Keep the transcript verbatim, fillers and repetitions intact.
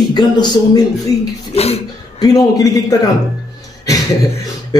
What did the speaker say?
Ganda som mesmo, Pilon, aquele que tá canta.